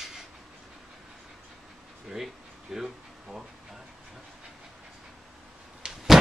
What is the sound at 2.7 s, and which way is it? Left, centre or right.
Speech, centre.